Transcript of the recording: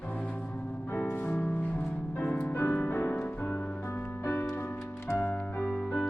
(no speech)